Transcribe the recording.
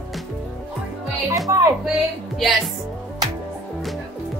Wave. High five. Wave. Yes.